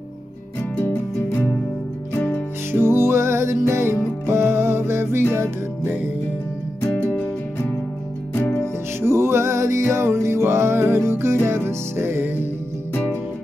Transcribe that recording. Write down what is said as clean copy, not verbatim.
Yeshua, the name above every other name. Yeshua, the only one who could ever save.